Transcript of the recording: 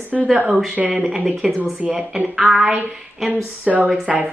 Through the ocean and the kids will see it. And I am so excited.